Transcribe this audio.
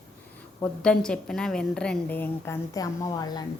వద్దని చెప్పినా వినరండి, ఇంకంతే అమ్మ వాళ్ళంటే.